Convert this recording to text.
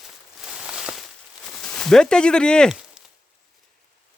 멧돼지들이.